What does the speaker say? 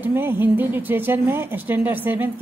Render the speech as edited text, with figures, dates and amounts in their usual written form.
में हिंदी लिटरेचर में स्टैंडर्ड 7।